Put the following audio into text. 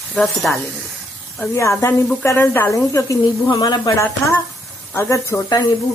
रस डालेंगे। अब ये आधा नींबू का रस डालेंगे क्योंकि नींबू हमारा बड़ा था। अगर छोटा नींबू